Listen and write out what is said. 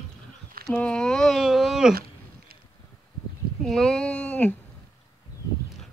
No. No.